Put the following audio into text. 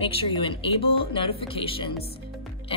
Make sure you enable notifications.